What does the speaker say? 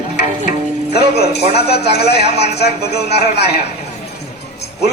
खरोखर कोणाचा चांगला ह्या माणसाक बघवणारा नाही.